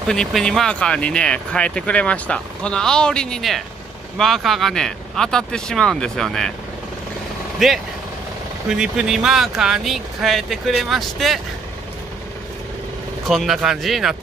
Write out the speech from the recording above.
プニプニマーカーにね変えてくれました。この煽りにねマーカーがね当たってしまうんですよね。でプニプニマーカーに変えてくれまして、こんな感じになっ